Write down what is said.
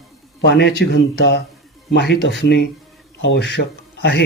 पाण्याची घनता माहीत असणे आवश्यक आहे.